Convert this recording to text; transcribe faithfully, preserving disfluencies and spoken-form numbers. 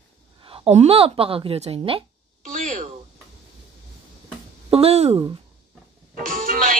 엄마 아빠가 그려져 있네. Blue. Blue. My